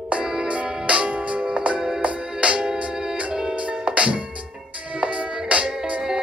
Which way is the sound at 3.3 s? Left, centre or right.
Right.